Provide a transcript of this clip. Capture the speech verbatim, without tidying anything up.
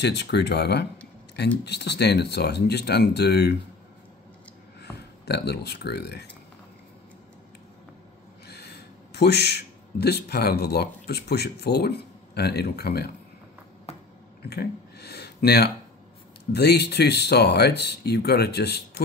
Head screwdriver, and just a standard size, and just undo that little screw there. Push this part of the lock, just push it forward and it'll come out. Okay. Now, these two sides, you've got to just push.